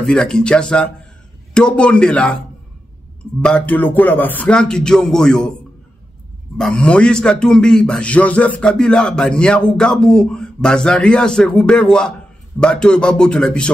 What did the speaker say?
Ville ya Kinshasa, tobondela bato lokola ba Frank Diongo oyo, ba Moïse Katumbi, ba Joseph Kabila, ba Nyarugabo, ba Zarias Ruberwa, bato oyo babotola biso.